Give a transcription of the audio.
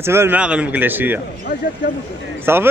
تبان مع غنمك العشية. صافي.